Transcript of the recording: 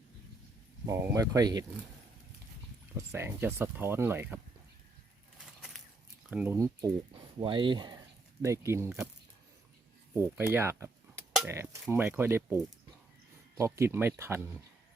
มองไม่ค่อยเห็น เพราะแสงจะสะท้อนหน่อยครับ ขนุนปลูกไว้ ได้กินครับ ปลูกไม่ยากครับ แต่ไม่ค่อยได้ปลูก เพราะกินไม่ทัน